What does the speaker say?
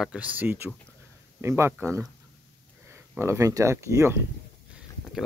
Sítio, bem bacana. Ela vem até aqui, ó. Aquela.